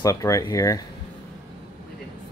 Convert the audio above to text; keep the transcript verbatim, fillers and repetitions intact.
Slept right here. We didn't.